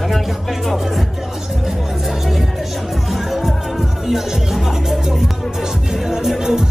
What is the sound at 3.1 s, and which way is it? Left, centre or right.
Music, centre.